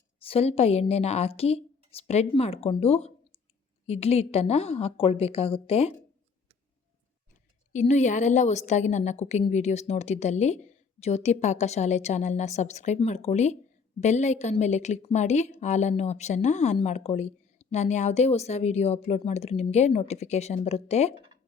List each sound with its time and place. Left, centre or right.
0.2 s a woman's voice: left
7.7 s a woman's voice: left